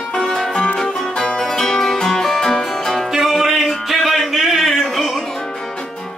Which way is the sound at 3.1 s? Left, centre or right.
Centre.